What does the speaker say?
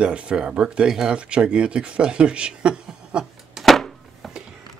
That fabric, they have gigantic feathers.